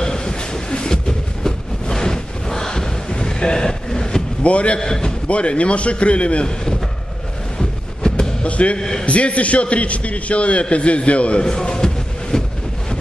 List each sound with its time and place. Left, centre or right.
0.0 s train: left
4.4 s a man's voice: left
4.7 s a man's voice: left
5.3 s a man's voice: left
7.5 s a sound: left
8.4 s speech: left
8.7 s a man's voice: left
9.0 s a man's voice: left
11.4 s a sound: left